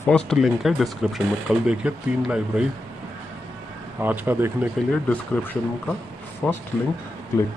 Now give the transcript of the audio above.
First link है description में। कल देखिए 3 लाइव रही। आज का देखने के लिए डिस्क्रिप्शन का first link click.